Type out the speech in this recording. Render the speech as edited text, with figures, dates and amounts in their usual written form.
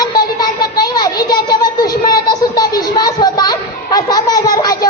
दलितांचा कैवारी, ज्याच्यावर दुश्मनाचा सुद्धा विश्वास होता, असा माझा राजा.